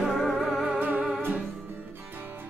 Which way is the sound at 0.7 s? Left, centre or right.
Right.